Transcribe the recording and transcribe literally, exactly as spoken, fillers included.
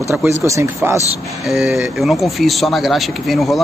Outra coisa que eu sempre faço é, eu não confio só na graxa que vem no rolamento.